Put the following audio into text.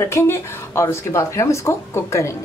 रखेंगे और उसके बाद फिर हम इसको कुक करेंगे।